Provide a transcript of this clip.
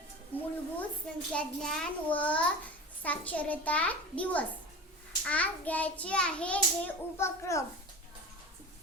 मूलभूत संख्याज्ञान व साक्षरता दिवस आज घ्यायचे आहे हे उपक्रम.